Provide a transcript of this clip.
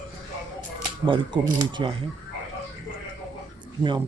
बारीक करून घ्यायची आहे. तुम्ही.